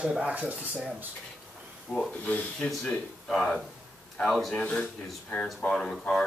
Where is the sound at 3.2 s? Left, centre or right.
Centre.